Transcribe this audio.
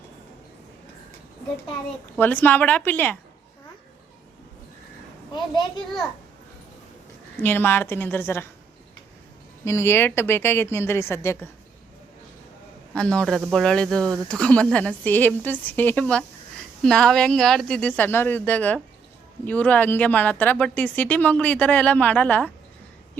ಗಟ್ಟಾಗಬೇಕು. ಹೊಲಸು ಮಾಡಬೇಡ ಪಿಲ್ಯ. ಏ, ಬೇಕಿಲ್ಲ. ನೀನು ಮಾಡ್ತೀನಿ ನಿಂದ್ರ ಜರ. ನಿನ್ಗೆ ಏಟ್ ಬೇಕಾಗೈತಿ ನಿಂದ್ರಿ ಸದ್ಯಕ್ಕೆ. ಅದು ನೋಡ್ರಿ, ಅದು ಬೆಳ್ಳುಳ್ಳಿದು ಅದು ತೊಗೊಂಬಂದಾನ. Same to same ನಾವು ಹೆಂಗೆ ಆಡ್ತಿದ್ವಿ ಸಣ್ಣವ್ರು ಇದ್ದಾಗ, ಇವರು ಹಂಗೆ ಮಾಡತ್ತಾರ. ಬಟ್ ಈ ಸಿಟಿ ಮಕ್ಳು ಈ ಥರ ಎಲ್ಲ ಮಾಡಲ್ಲ.